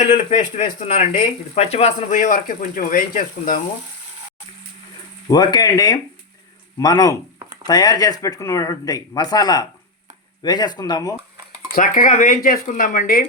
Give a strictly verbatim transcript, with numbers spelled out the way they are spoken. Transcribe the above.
వెల్లుల్లి పేస్ట్ వేస్తున్నానండి. ఇది పచ్చివాసన పోయే వరకు కొంచెం వేయించేసుకుందాము. ఓకే అండి, మనం తయారు చేసి పెట్టుకున్నటువంటి మసాలా వేసేసుకుందాము. చక్కగా వేయించేసుకుందామండి.